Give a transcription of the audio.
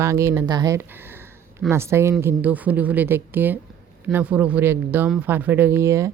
ভাঙিয়েনে দাহের। নাস্তাগিন কিন্তু ফুলি ফুলি থাইক্কে না, ফুরোফুরি একদম পারফেক্ট অই গিয়ে।